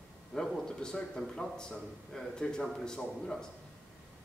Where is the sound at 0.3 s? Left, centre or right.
Centre.